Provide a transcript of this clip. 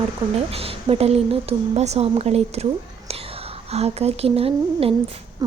ಮಾಡಿಕೊಂಡೆ. ಬಟ್ ಅಲ್ಲಿ ಇನ್ನೂ ತುಂಬ ಸ್ವಾಮಿಗಳಿದ್ದರು. ಹಾಗಾಗಿ ನಾನು ನನ್ನ.